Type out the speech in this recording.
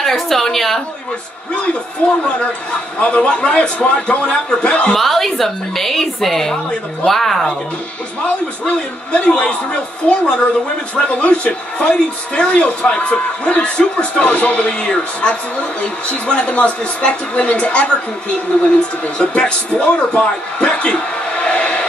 Better, Sonya. Molly was really the forerunner of the Riott Squad going after Becky. Molly's amazing. Wow. Molly was really, in many ways, the real forerunner of the women's revolution, fighting stereotypes of women superstars over the years. Absolutely. She's one of the most respected women to ever compete in the women's division. The Bexploder by Becky.